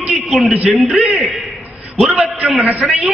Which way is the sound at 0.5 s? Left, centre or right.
Right.